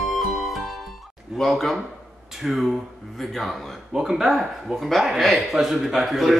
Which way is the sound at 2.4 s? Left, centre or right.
Centre.